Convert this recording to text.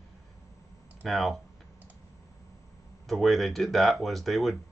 Now, the way they did that was they would